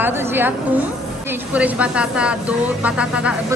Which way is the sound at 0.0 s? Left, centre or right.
Centre.